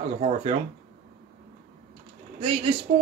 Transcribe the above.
That was a horror film. They spoil.